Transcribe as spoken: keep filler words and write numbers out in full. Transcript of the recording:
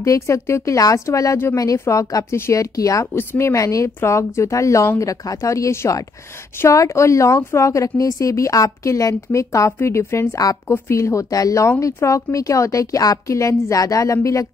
देख सकते हो कि लास्ट वाला जो मैंने फ्रॉक आपसे शेयर किया उसमें मैंने फ्रॉक जो था लॉन्ग रखा था और ये शॉर्ट शॉर्ट और लॉन्ग फ्रॉक रखने से भी आपके लेंथ में काफ़ी डिफरेंस आपको फील होता है। लॉन्ग फ्रॉक में क्या होता है कि आपकी लेंथ ज़्यादा लंबी लगती।